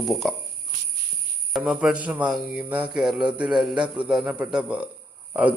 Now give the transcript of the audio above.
പോകാം. ക്ഷേമ പെൻഷൻ വാങ്ങുന്ന കേരളത്തിലെ എല്ലാ പ്രധാനപ്പെട്ട.